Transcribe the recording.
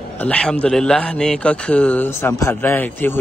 อัลฮัมดุลิลละห์ นี่ก็คือสัมผัสแรกที่